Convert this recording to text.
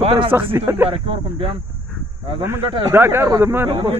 سخت مبارکي ورکوم. بیا زمونږ ګټه دا کار خو زما نه.